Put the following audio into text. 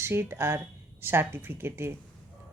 আর সার্টিফিকেটে।